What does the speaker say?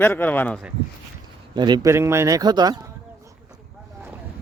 Repair કરવાનો છે, એટલે રિપેરિંગમાં એ નાખ્યો હતો.